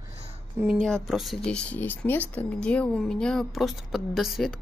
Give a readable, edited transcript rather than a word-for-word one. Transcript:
У меня просто здесь есть место, где у меня просто под досвет.